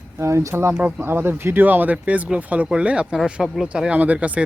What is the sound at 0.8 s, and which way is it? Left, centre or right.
Speech, centre.